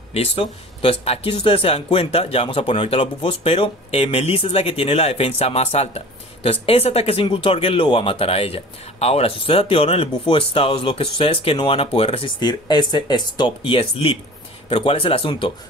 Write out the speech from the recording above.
¿Listo? Entonces aquí, si ustedes se dan cuenta, ya vamos a poner ahorita los bufos, pero Melissa es la que tiene la defensa más alta. Entonces ese ataque single target lo va a matar a ella. Ahora, si ustedes activaron el bufo de estados, lo que sucede es que no van a poder resistir ese stop y sleep. Pero ¿cuál es el asunto?